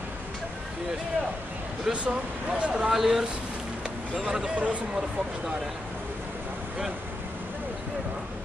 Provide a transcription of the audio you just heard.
Serieus. Russen, Australiërs, dat waren de grootste motherfuckers daar, hè. Hun.